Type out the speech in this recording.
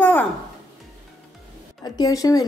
പോവാം. അത്യാവശ്യം.